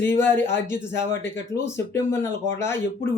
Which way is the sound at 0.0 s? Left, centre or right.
Centre.